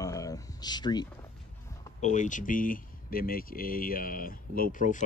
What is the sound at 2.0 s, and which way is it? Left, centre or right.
Speech, left.